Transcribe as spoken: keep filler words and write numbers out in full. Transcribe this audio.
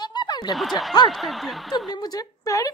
तुमने मुझे हर्ट कर दिया, तुमने मुझे।